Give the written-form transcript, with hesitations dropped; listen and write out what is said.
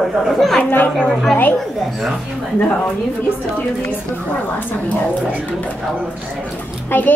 This is my first ever time doing this. Yeah. No, you used to do these before last time you had. I did.